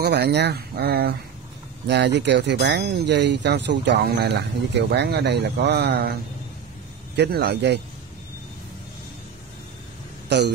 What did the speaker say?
Các bạn nha, nhà Duy Kiều thì bán dây cao su tròn này là Duy Kiều bán ở đây là có 9 loại dây, từ.